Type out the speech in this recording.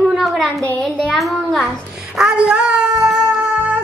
Uno grande, el de Among Us. ¡Adiós!